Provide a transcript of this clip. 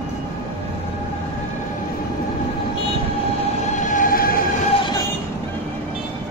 (no speech)